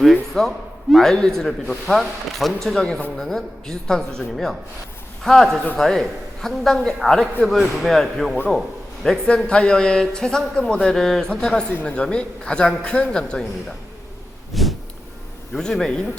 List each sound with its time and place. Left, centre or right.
0.0 s a man's voice: centre
9.0 s a man's voice: centre
14.5 s a sound: centre
15.5 s a man's voice: centre